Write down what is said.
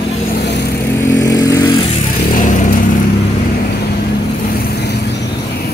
(no speech)